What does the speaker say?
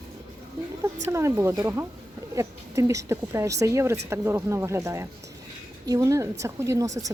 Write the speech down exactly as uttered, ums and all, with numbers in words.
Ну, так ціна не була дорога. Як тим більше ти купляєш за євро, це так дорого не виглядає. І вони, це худі носиться.